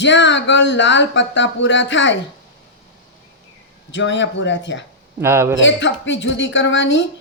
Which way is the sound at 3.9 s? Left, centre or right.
Left.